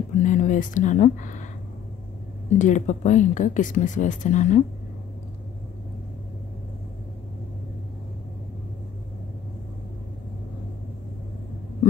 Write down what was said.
ఇప్పుడు నేను వేస్తున్నాను జీడిపప్పు ఇంకా కిస్మిస్ వేస్తున్నాను.